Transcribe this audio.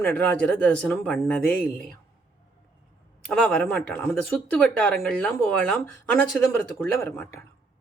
நடராஜரை தரிசனம் பண்ணதே இல்லையா. அவள் வரமாட்டாளாம். அந்த சுற்று வட்டாரங்கள்லாம் போகலாம், ஆனால் சிதம்பரத்துக்குள்ளே வரமாட்டாளாம்.